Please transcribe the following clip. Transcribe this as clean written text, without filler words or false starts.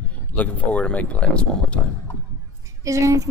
Looking forward to make playoffs one more time. Is there anything